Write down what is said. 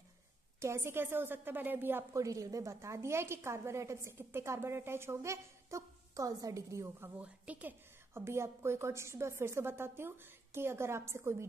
कैसे कैसे हो सकता है मैंने अभी आपको डिटेल में बता दिया है कि कार्बन एटम से कितने कार्बन अटैच होंगे तो कौन सा डिग्री होगा वो है, ठीक है। अभी आपको एक और चीज मैं फिर से बताती हूँ कि अगर आपसे कोई भी।